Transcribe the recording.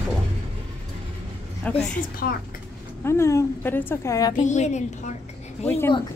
Cool. Okay. This is park. I know, but it's okay. I think we Being in park. Hey, look.